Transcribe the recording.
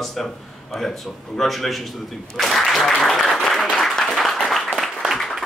Step ahead. So congratulations to the team.